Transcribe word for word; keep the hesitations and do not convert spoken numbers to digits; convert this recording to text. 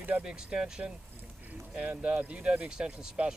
U W Extension and uh, the U W Extension Special.